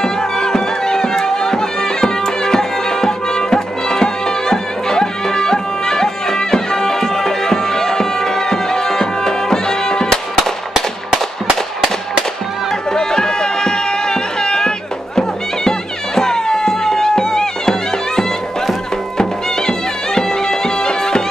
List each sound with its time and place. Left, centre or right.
0.0 s music: centre
12.9 s music: centre
16.2 s music: centre
20.2 s music: centre